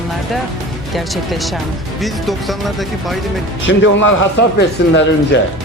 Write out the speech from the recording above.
Gerçekleşen. Biz 90'lardaki faili Şimdi onlar hesap versinler önce.